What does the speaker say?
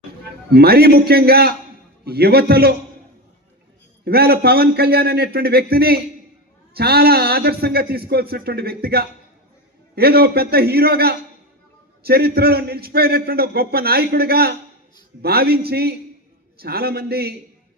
మరీ ముఖ్యంగా యువతలో ఇవాళ పవన్ కళ్యాణ్ అనేటువంటి వ్యక్తిని చాలా ఆదర్శంగా తీసుకోవాల్సినటువంటి వ్యక్తిగా, ఏదో పెద్ద హీరోగా, చరిత్రలో నిలిచిపోయినటువంటి ఒక గొప్ప నాయకుడిగా భావించి చాలామంది.